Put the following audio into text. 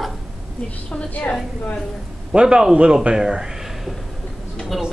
You just want to chill. Yeah, I can go either way. What about Little Bear? Little.